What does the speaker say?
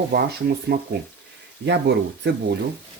Вашому смаку. Я беру цибулю.